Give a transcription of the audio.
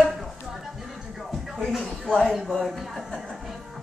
He's a flying bug.